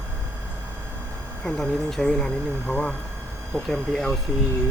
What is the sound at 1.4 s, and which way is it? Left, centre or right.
Speech, centre.